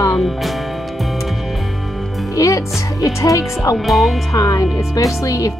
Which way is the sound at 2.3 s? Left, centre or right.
Left.